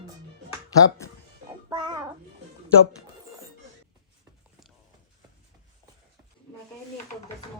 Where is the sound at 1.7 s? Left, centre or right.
Centre.